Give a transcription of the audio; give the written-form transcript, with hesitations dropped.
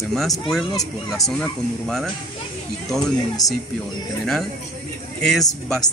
Demás pueblos, por la zona conurbada y todo el municipio en general. Es bastante.